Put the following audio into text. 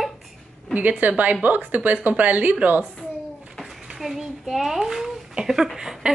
You get to buy books. Tú puedes comprar libros. Every day.